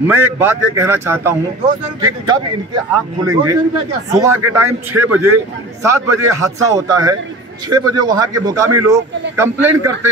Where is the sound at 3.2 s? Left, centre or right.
Centre.